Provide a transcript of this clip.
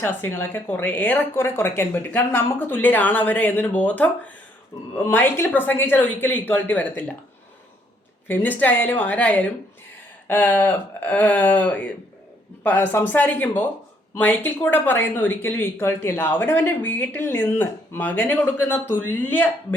ഹാസ്യങ്ങളൊക്കെ ഏറെക്കുറെ കുറയ്ക്കാൻ പറ്റും. കാരണം നമുക്ക് തുല്യരാണ് അവർ എന്നൊരു ബോധം മൈക്കിൽ പ്രസംഗിച്ചാൽ ഒരിക്കലും ഈക്വാലിറ്റി വരത്തില്ല. ഫെമിനിസ്റ്റ് ആയാലും ആരായാലും സംസാരിക്കുമ്പോൾ മൈക്കിൽ കൂടെ പറയുന്ന ഒരിക്കലും ഈക്വാലിറ്റി അല്ല. അവനവന്റെ വീട്ടിൽ നിന്ന് മകന് കൊടുക്കുന്ന തുല്യ